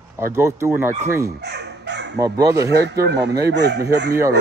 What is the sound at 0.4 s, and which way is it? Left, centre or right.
Speech, centre.